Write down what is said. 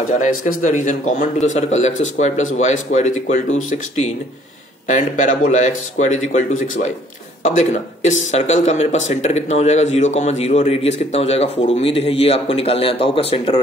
जा रहा है। Sketch the region common to the circle x square plus y square is equal to 16 and parabola x square is equal to 6y। अब देखना इस circle का मेरे पास सेंटर कितना हो जाएगा 0, 0, रेडियस कितना हो जाएगा 4। उम्मीद है ये आपको निकालने आता होगा सेंटर और।